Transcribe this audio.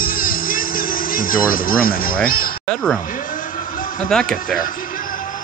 The door to the room, anyway. Bedroom. How'd that get there?